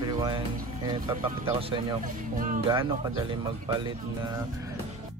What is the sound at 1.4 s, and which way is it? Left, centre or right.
Speech, centre.